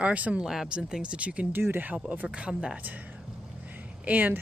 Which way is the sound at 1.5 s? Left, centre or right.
Right.